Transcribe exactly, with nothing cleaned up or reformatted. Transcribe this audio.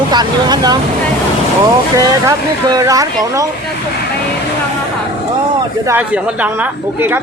กันอยู่งั้นนะ โอเคครับนี่คือร้านของน้อง จะส่งไปเมืองอะค่ะ อ๋อเสียดายเสียงมันดังนะ โอเคครับ